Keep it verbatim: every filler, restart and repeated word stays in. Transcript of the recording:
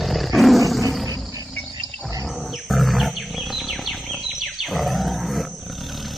(no speech)